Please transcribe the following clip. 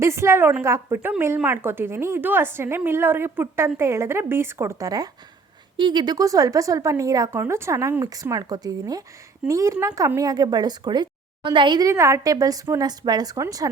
ಬಿಸಿಲಲ್ಲಿ ಒಣಗಾಕ್ಬಿಟ್ಟು ಮಿಲ್ ಮಾಡ್ಕೋತಿದ್ದೀನಿ. ಇದು ಅಷ್ಟೇ, ಮಿಲ್ ಅವ್ರಿಗೆ ಪುಟ್ಟಂತ ಹೇಳಿದ್ರೆ ಬೀಸ್ಕೊಡ್ತಾರೆ. ಈಗ ಇದಕ್ಕೂ ಸ್ವಲ್ಪ ಸ್ವಲ್ಪ ನೀರು ಹಾಕ್ಕೊಂಡು ಚೆನ್ನಾಗಿ ಮಿಕ್ಸ್ ಮಾಡ್ಕೋತಿದ್ದೀನಿ. ನೀರನ್ನ ಕಮ್ಮಿಯಾಗೆ ಬಳಸ್ಕೊಳ್ಳಿ. ಒಂದು 5ರಿಂದ 6 ಟೇಬಲ್ ಸ್ಪೂನ್ ಅಷ್ಟು ಬಳಸ್ಕೊಂಡು.